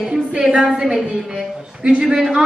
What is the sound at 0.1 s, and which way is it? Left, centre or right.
A woman's voice, right.